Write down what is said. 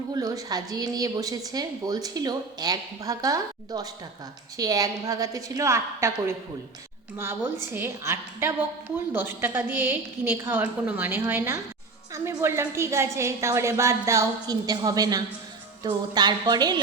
গুলো সাজিয়ে নিয়ে বসেছে, বলছিল এক ভাগা 10 টাকা, সে এক ভাগাতে ছিল 8টা করে ফুল। মা বলছে 8টা বকফুল 10 টাকা দিয়ে কিনে খাওয়ার কোনো মানে হয় না। আমি বললাম ঠিক আছে তাহলে বাদ দাও, কিনতে হবে না। তো তারপরে।